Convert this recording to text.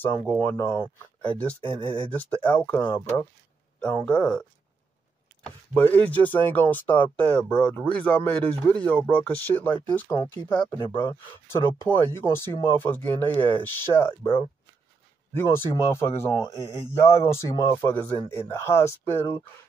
Something going on. And just the outcome, bro. On God. But it just ain't gonna stop there, bro. The reason I made this video, bro, cause shit like this gonna keep happening, bro. To the point, you gonna see motherfuckers getting their ass shot, bro. You gonna see motherfuckers on, y'all gonna see motherfuckers in the hospital.